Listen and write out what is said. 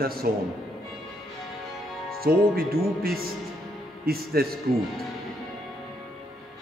Sohn. So wie du bist, ist es gut.